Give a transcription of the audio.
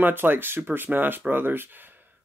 Much like Super Smash Brothers.